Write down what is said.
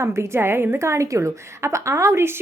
Complete ആയ എന്ന് കാണിക്കുള്ളൂ. അപ്പോൾ ആ ഒരു ഇഷ്യൂ.